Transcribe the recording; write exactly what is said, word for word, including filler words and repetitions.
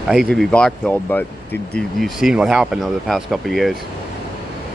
I hate to be black-pilled, but you've seen what happened over the past couple of years.